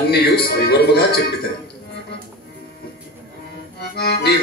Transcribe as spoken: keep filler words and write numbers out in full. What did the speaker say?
అన్నియు సవివరముగా చెప్పితని. నీ.